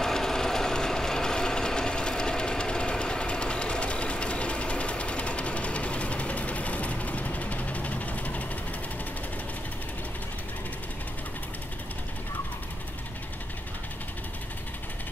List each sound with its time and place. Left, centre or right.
0.0 s vehicle: centre; by 8.5 s left